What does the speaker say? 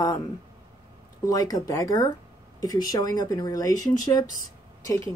like a beggar, if you're showing up in relationships taking